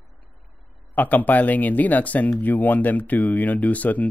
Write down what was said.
are compiling in Linux and you want them to, do certain